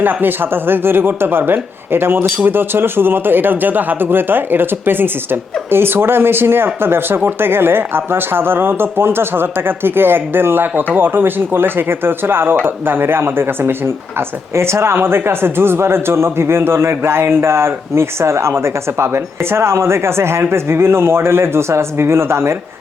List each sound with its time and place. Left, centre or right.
0.0 s speech: right